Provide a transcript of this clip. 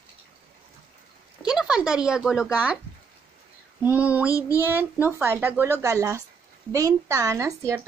¿Qué nos faltaría colocar? Muy bien, nos falta colocar las ventanas, ¿cierto?